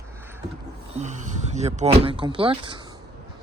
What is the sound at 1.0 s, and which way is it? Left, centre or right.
Speech, centre.